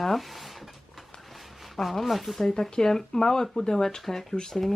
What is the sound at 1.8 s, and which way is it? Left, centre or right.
Speech, centre.